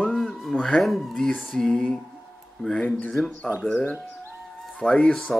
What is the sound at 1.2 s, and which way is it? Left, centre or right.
Music, centre.